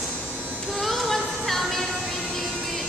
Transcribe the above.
Who wants to tell me the three things we